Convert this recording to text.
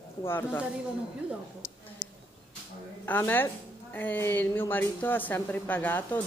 Guarda. Non ti arrivano più dopo. A me il mio marito ha sempre pagato.